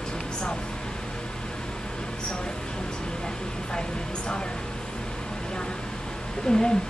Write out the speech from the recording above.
To himself. So it came to be that he confided in his daughter, Oriana. Pretty name.